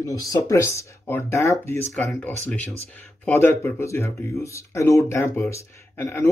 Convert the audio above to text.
suppress or damp these current oscillations. For that purpose, you have to use anode dampers. And anode